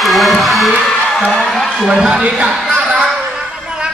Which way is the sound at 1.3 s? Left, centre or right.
Centre.